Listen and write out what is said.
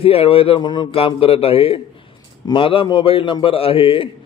Adviser म्हणून काम करत आहे. माझा मोबाईल नंबर आहे.